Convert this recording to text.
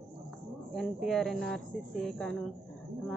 NPR NRC CA कानून।